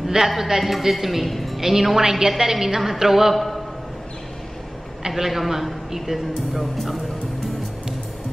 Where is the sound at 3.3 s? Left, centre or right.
Centre.